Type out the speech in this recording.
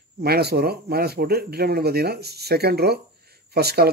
Minus வரும். Minus போட்டு determinant பார்த்தீங்கன்னா second row first காலம்.